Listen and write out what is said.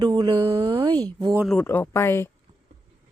ดูเลย วัวหลุดออกไป